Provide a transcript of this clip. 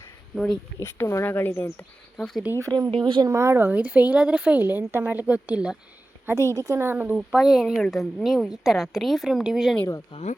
ನೋಡಿ ಎಷ್ಟು ನೊಣಗಳಿದೆ ಅಂತ. ನಾವು 3 ಫ್ರೇಮ್ ಡಿವಿಷನ್ ಮಾಡುವಾಗ ಇದು ಫೇಲ್ ಆದರೆ ಫೇಲ್, ಎಂತ ಮಾಡಲಿಕ್ಕೆ ಗೊತ್ತಿಲ್ಲ. ಅದೇ ಇದಕ್ಕೆ ನಾನೊಂದು ಉಪಾಯ ಏನು ಹೇಳುದಂದ್ರೆ, ನೀವು ಈ ಥರ 3 ಫ್ರೇಮ್ ಡಿವಿಷನ್ ಇರುವಾಗ.